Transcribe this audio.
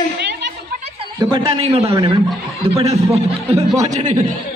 दुपट्टा नहीं बोला मैंने मैम, दुपट्टा बहुत जने।